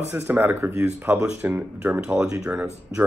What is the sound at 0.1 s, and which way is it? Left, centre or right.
Speech, right.